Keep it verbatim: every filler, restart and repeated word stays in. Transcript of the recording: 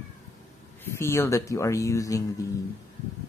Feel that you are using the